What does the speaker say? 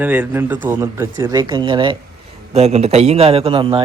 വരുന്നുണ്ട് തോന്നുന്നുണ്ട്. ചെറിയൊക്കെ ഇങ്ങനെ ഇതാക്കുന്നുണ്ട്. കയ്യും കാലൊക്കെ നന്നായി.